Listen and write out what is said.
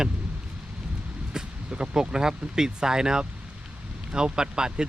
สกปรกนะครับ มันติดทรายนะครับ เอาปัดปัดๆ